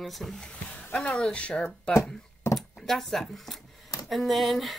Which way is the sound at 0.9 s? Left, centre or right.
Left.